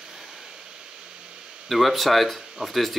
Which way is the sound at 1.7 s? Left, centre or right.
Centre.